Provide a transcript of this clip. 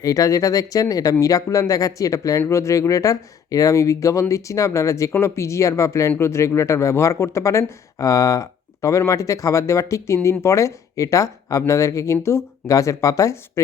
এটা যেটা দেখছেন এটা মিরাকুলান দেখাচ্ছি, এটা plant growth regulator. এটা আমি বিজ্ঞাপন দিচ্ছি না, আপনারা যে কোনো পিজিআর বা plant growth regulator ব্যবহার করতে পারেন। টবের মাটিতে খাবার দেওয়ার ঠিক 3 দিন পরে এটা আপনাদেরকে কিন্তু গাছের পাতায় স্প্রে।